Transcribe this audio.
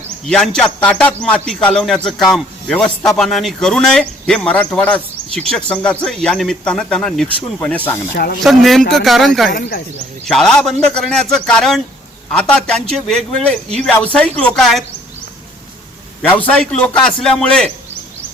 यांच्या ताटात माती कालवण्याचं काम व्यवस्थापनाने करू नये, हे मराठवाडा शिक्षक संघाचं या निमित्तानं त्यांना निक्षूनपणे सांगणार. सर, नेमकं कारण काय? शाळा बंद करण्याचं कारण आता त्यांचे वेगवेगळे ही व्यावसायिक लोक आहेत. व्यावसायिक लोक असल्यामुळे.